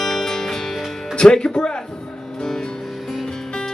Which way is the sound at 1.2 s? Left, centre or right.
Left.